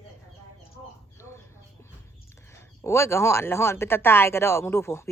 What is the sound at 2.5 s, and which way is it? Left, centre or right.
Speech, centre.